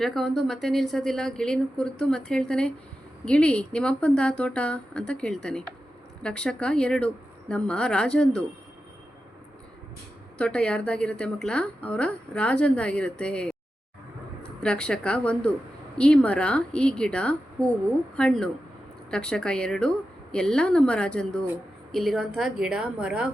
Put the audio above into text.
ರಕ್ಷಕ ಒಂದು ಮತ್ತೆ ನಿಲ್ಸೋದಿಲ್ಲ. ಗಿಳಿನ ಕುರಿತು ಮತ್ತೆ ಹೇಳ್ತಾನೆ, ಗಿಳಿ ನಿಮ್ಮಪ್ಪಂದ ತೋಟ ಅಂತ ಕೇಳ್ತಾನೆ. ರಕ್ಷಕ ಎರಡು, ನಮ್ಮ ರಾಜಂದು. ತೋಟ ಯಾರ್ದಾಗಿರುತ್ತೆ ಮಕ್ಕಳ? ಅವರ ರಾಜಂದಾಗಿರುತ್ತೆ. ರಕ್ಷಕ ಒಂದು, ಈ ಮರ, ಈ ಗಿಡ, ಹೂವು, ಹಣ್ಣು. ರಕ್ಷಕ ಎರಡು, ಎಲ್ಲ ನಮ್ಮ ರಾಜಂದು. ಇಲ್ಲಿರುವಂಥ ಗಿಡ, ಮರ.